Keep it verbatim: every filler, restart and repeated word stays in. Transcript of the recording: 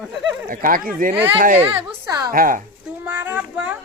কাকি জেনে থায়। বুঝছাও? হ্যাঁ। তোমার আব্বা।